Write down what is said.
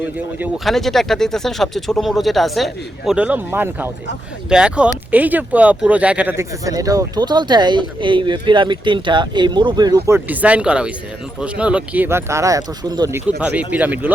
ওই যে ওখানে যেটা একটা দেখতেছেন সবচেয়ে ছোটো মোটো যেটা আছে, ওটা হলো মানকাউতে। তো এখন এই যে পুরো জায়গাটা দেখতেছেন, এটা টোটালটাই এই পিরামিড তিনটা এই মরুভূমির উপর ডিজাইন করা হয়েছে। প্রশ্ন হলো কে বা কারা এত সুন্দর নিখুঁতভাবে এই পিরামিডগুলো।